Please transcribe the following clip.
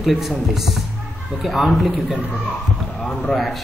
Clicks on this. Okay, on click you can put, or on draw action.